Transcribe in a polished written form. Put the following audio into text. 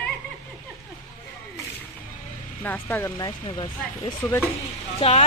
नाश्ता करना है इसमें बस। ये सुबह 4।